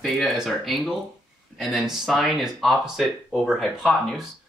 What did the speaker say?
Theta is our angle, and then sine is opposite over hypotenuse.